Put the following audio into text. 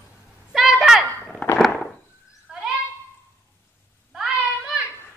सावधान। परेड बाएं मुड़।